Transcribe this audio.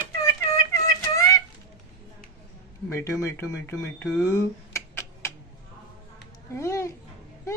Mithu Mithu Mithu Mithu.